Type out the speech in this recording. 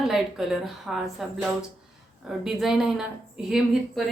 Light colour हा असा blouse design आहे ना, हे इथपर्यंत.